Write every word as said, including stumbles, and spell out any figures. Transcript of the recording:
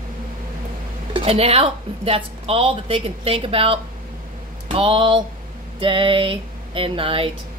And now that's all that they can think about all day and night.